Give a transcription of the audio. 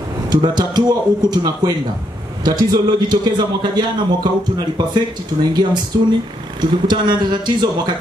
Tunatatua huku tunakwenda. Tatizo lililojitokeza mwaka jana, mwaka huu tunaliperfect, tunaingia msituni, tukikutana na tatizo mwaka.